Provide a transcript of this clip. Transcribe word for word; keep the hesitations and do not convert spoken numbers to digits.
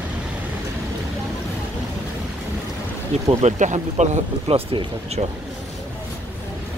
Les poubelles تاعهم بالبلاستيك، هاك تشوف.